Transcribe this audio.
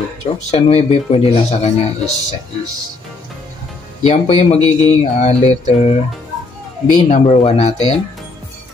8. Sa 9, pwede lang sa kanya is 6. Yan po yung magiging letter B number 1 natin.